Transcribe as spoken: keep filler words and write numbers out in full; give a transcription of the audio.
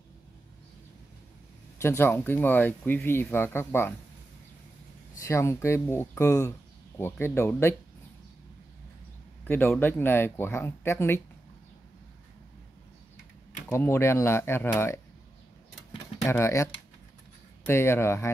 Trân trọng kính mời quý vị và các bạn xem cái bộ cơ của cái đầu đếch. Cái đầu đếch này của hãng Technics, có model là R R S T R hai.